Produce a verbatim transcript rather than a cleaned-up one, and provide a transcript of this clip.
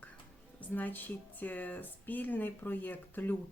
Значить, е, спільний проєкт.